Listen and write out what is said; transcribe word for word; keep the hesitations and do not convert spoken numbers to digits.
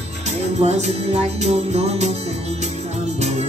It wasn't like no normal family combo.